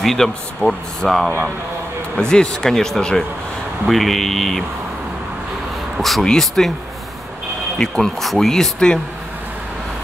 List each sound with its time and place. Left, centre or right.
0.0 s speech: centre
2.1 s speech: centre
5.9 s speech: centre
7.8 s speech: centre